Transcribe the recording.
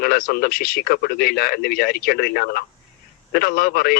സ്വന്തം ശിക്ഷിക്കപ്പെടുകയില്ല എന്ന് വിചാരിക്കേണ്ടതില്ല എന്നുള്ളതാണ്. എന്നിട്ട് അള്ളാഹു പറയും.